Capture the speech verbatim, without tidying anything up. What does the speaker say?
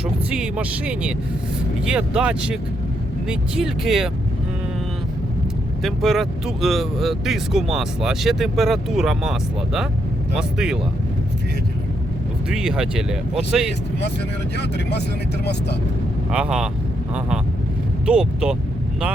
Що в цій машині є датчик не тільки м, температу... е, е, тиску масла, а ще температура масла, да? Да. Мастила В двигателе. В двигателі. Оцей. Есть масляный радиатор и масляный термостат. Ага, ага. Тобто на